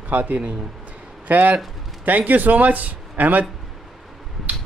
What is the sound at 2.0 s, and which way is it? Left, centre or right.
A man's voice, right.